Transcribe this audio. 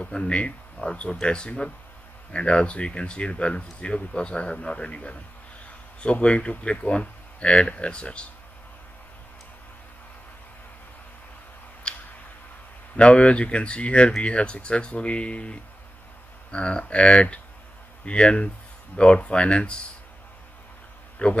Token name, also decimal, and also you can see the balance is 0 because I have not any balance. So going to click on add assets. Now as you can see here, we have successfully add Yearn.finance token.